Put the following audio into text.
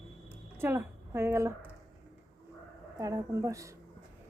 চলো হয়ে গেল, তারা এখন বস।